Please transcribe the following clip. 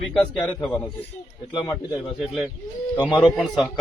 વિકાસ ક્યારે થવાનો છે? એટલા માટે જ આવ્યા છે. એટલે તમારો પણ સહકાર.